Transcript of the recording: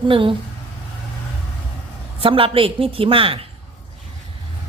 หนึ่ง สำหรับเลขมีที่มา